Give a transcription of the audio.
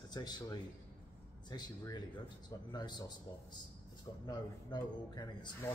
It's actually really good. It's got no soft spots. It's got no oil canning. It's not.